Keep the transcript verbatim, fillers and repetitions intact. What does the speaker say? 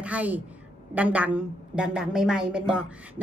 ไทย ดังๆ ดังๆใหม่ๆแม่นบ่